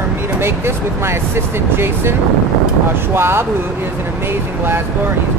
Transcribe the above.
Me to make this with my assistant Jason Schwab, who is an amazing glassblower, and he's